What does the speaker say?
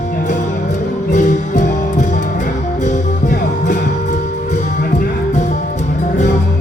จารุดีจอรักเจ้าภาพ คณะ รำ